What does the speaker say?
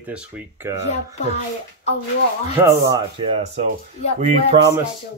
This week. Yeah, by a lot. A lot, yeah. So we promised.